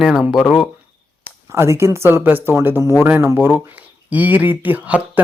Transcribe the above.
Number, ಅದಕ್ಕಿಂತ ಸ್ವಲ್ಪ ಹೆಚ್ಚು ತೊಗೊಂಡಿದ್ದು ಮೂರನೇ ನಂಬರು. ಈ ರೀತಿ 10.